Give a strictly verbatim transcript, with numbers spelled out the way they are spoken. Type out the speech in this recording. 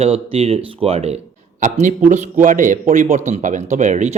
দত্তির স্কোয়াডে। আপনি পুরো স্কোয়াডে পরিবর্তন পাবেন, তবে রিচা।